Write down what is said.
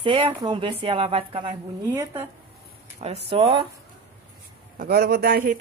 Certo? Vamos ver se ela vai ficar mais bonita. Olha só. Agora eu vou dar uma